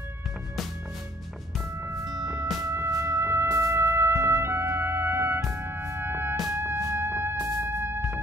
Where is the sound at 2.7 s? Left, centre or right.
Right.